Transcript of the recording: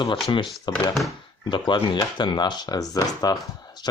Zobaczymy sobie dokładnie, jak ten nasz zestaw, z czego